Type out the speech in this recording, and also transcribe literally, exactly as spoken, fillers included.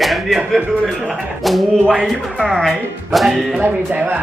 อันเดียวก็รู้เลยเหรอวะ โอ้ไวชิบหาย ตอนแรกตอนแรกมีใจว่า